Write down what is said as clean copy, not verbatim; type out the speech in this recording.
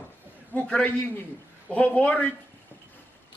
В Україні говорить.